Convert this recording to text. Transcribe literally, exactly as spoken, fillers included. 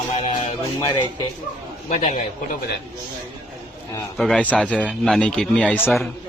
અમારા રૂમમાં રહે છે. બધા ગાય ફોટો બધા. હા. તો ગાઈસ, આ છે નાની કિડની આઈસર.